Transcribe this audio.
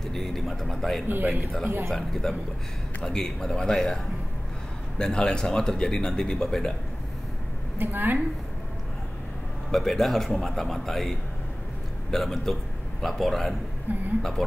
Jadi dimata-matain apa yang kita lakukan, kita buka lagi mata-mata ya. Dan hal yang sama terjadi nanti di Bappeda. Dengan Bappeda harus memata-matai dalam bentuk laporan.